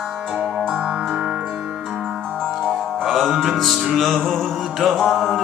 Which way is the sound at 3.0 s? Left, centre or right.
Centre.